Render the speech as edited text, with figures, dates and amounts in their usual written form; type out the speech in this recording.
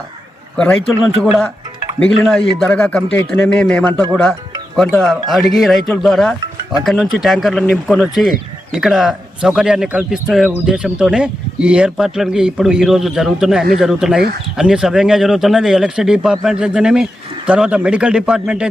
రైతుల నుంచి కూడా మిగిలిన ఈ దర్గా కమిటీ అయితేనేమి మేమంతా కూడా కొంత అడిగి రైతుల ద్వారా అక్కడి నుంచి ట్యాంకర్లను నింపుకొని వచ్చి ఇక్కడ సౌకర్యాన్ని కల్పిస్తే ఉద్దేశంతోనే ఈ ఏర్పాట్లకి ఇప్పుడు ఈరోజు జరుగుతున్నాయి. అన్నీ జరుగుతున్నాయి, అన్నీ సవ్యంగా జరుగుతున్నాయి. ఎలక్ట్రిసిటీ డిపార్ట్మెంట్ అయితేనేమి, తర్వాత మెడికల్ డిపార్ట్మెంట్.